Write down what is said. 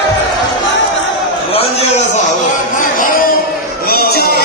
رانجھے والا حساب۔